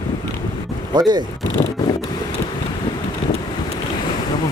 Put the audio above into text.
Oye.